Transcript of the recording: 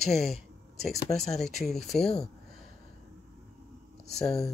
Here to express how they truly feel. So.